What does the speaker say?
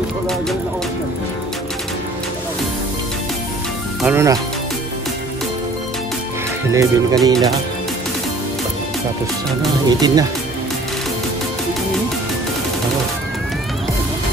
Wala ganun na oras na. Ano na? 11 kanina. Tapos ano, 18 na. Oo.